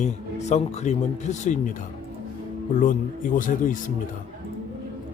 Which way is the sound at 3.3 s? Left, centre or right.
Left.